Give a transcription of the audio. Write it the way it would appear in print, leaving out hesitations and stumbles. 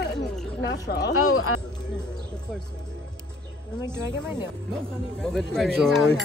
Natural. Oh, the first one. I'm like, do I get my nail? No. Enjoy.